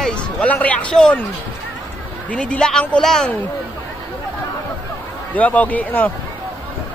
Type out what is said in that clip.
Guys, walang reaksyon. Dinidilaan ko lang. Di ba, Pogi? No?